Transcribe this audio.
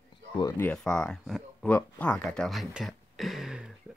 Well, yeah, 5. Well, why I got that like that?